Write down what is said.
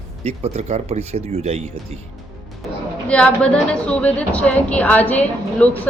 એક પત્રકાર પરિષદ યોજાઈ હતી. જે આપ બધાને સુવિદિત છે કે આજે લોકસભા.